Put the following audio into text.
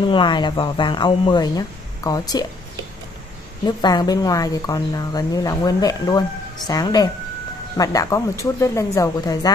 Ngoài là vỏ vàng Âu 10 nhé, có triệu. Nước vàng bên ngoài thì còn gần như là nguyên vẹn luôn, sáng đẹp. Mặt đã có một chút vết lên dầu của thời gian.